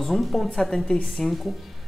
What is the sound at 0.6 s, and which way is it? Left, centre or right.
Speech, centre.